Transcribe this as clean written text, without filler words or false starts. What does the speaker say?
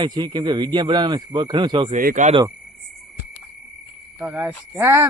છે, કેમ કે વિડીયો બનાવવાનો બહુ ઘણો શોખ છે. એક આડો. તો ગાઈસ, કેમ?